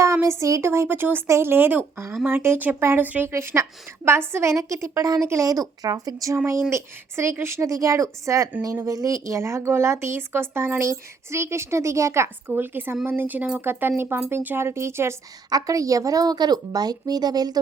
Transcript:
ఆమె సీటు వైపు చూస్తే లేదు. ఆ మాటే చెప్పాడు శ్రీకృష్ణ. బస్సు వెనక్కి తిప్పడానికి లేదు. ట్రాఫిక్ జామ్ అయింది. శ్రీకృష్ణ దిగాడు. సార్, నేను వెళ్ళి ఎలాగోలా తీసుకొస్తానని శ్రీకృష్ణ దిగాక స్కూల్కి సంబంధించిన ఒకతన్ని పంపించారు టీచర్స్. అక్కడ ఎవరో ఒకరు బైక్ మీద వెళ్తూ.